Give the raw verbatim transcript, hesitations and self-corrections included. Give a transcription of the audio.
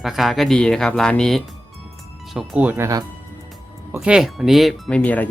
ราคาก็ดีนะครับ ร้านนี้ So good นะครับ โอเค วันนี้ไม่มีอะไร